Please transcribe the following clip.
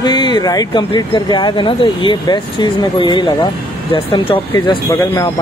भी ride complete करके आए थे ना, तो ये बेस्ट चीज़ मेरे को यही लगा, जयस्तंभ चौक के जस्ट बगल में आप।